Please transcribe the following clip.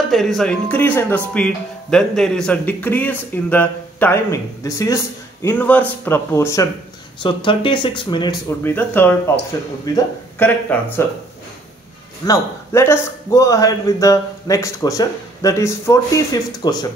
There is an increase in the speed, then there is a decrease in the timing. This is inverse proportion. So 36 minutes would be the third option, would be the correct answer. Now let us go ahead with the next question, that is 45th question.